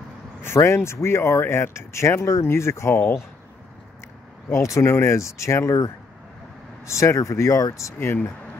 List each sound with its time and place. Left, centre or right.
0.4 s speech: left
4.5 s speech: left
6.9 s speech: left